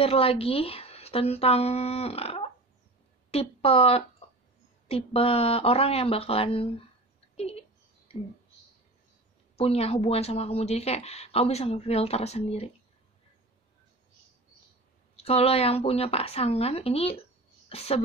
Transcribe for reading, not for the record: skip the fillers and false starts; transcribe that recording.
Lagi tentang tipe tipe orang yang bakalan punya hubungan sama kamu. Jadi kayak kamu bisa ngefilter sendiri. Kalau yang punya pasangan ini.